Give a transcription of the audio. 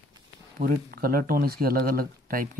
पूरे colour tone इसकी अलग अलग टाइप की।